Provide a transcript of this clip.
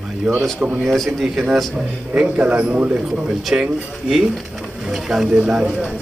Mayores comunidades indígenas en Calakmul, en Hopelchén y en Candelaria.